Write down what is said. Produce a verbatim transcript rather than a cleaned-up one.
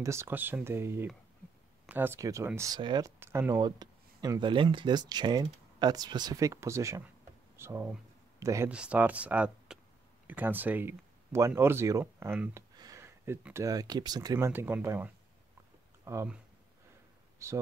In this question they ask you to insert a node in the linked list chain at specific position. So the head starts at, you can say, one or zero, and it uh, keeps incrementing one by one. Um, so.